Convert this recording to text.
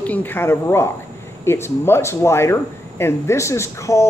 Kind of rock. It's much lighter, and this is called